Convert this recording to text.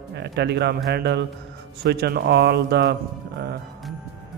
Telegram handle, switch on all the